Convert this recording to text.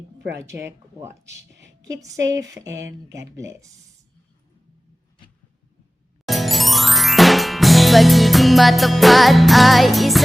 Project Watch. Keep safe and God bless. Pagiging matapat ay isa.